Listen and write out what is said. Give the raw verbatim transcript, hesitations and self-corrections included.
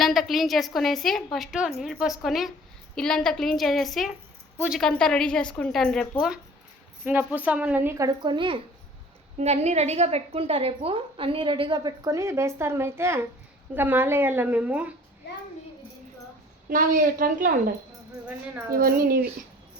ఇల్లంతా క్లీన్ చేసుకునేసి ఫస్ట్ నీళ్ళు పోసుకొని ఇల్లంతా క్లీన్ చేసేసి పూజకంతా రెడీ చేసుకుంటాను రేపు. ఇంకా పూజ సామాన్లన్నీ కడుక్కొని ఇంకా అన్నీ రెడీగా పెట్టుకుంటా రేపు. అన్నీ రెడీగా పెట్టుకొని బేస్తారం అయితే ఇంకా మాలేయాల మేము. నావి ట్రంక్లో ఉన్నాయి, ఇవన్నీ నీవి.